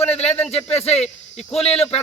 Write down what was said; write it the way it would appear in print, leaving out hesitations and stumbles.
లేదని చెప్పేసి ఈ కూలీలు.